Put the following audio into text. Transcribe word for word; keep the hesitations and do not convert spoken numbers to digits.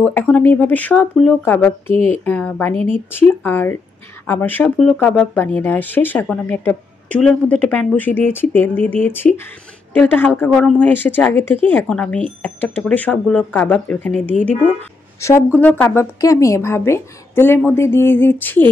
তো এখন আমি এভাবে সবগুলো কাবাবকে বানিয়ে নিচ্ছি। আর আমার সবগুলো কাবাব বানিয়ে নেওয়া শেষ। এখন আমি একটা চুলের মধ্যে একটা প্যান বসিয়ে দিয়েছি, তেল দিয়ে দিয়েছি। তেলটা হালকা গরম হয়ে এসেছে আগে থেকেই। এখন আমি একটা একটা করে সবগুলো কাবাব এখানে দিয়ে দিব। সবগুলো কাবাবকে আমি এভাবে তেলের মধ্যে দিয়ে দিচ্ছি।